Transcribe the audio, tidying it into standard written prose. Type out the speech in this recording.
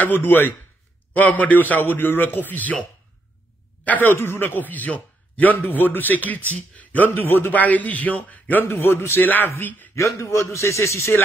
Vodou ay. On mande yo sa vodou, yo nan konfizyon. Sa fè yo toujou nan konfizyon. Yon di vodou se kilti, yon di vodou pa relijyon, yon di vodou se lavi, yon di vodou se sesi, se la.